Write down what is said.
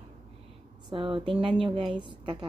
So, tingnan nyo guys, kakain.